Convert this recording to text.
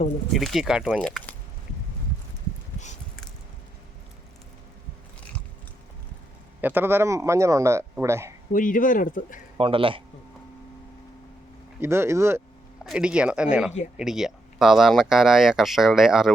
ഇടുക്കി കാട്ടുമഞ്ഞൾ. എത്ര തരം മഞ്ഞളുണ്ട് ഇവിടെ? ഒരു 20-നടുത്ത് ഉണ്ടല്ലേ? ഇത് ഇടുക്കിയാണ് തന്നെയാണോ? ഇടുക്കിയ. സാധാരണക്കാരായ കർഷകരുടെ അറിവ്.